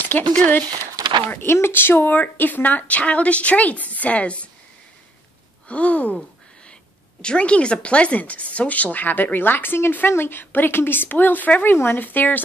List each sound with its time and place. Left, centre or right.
0.0 s speech: left
1.3 s speech: left
5.7 s gasp: left
7.2 s speech: left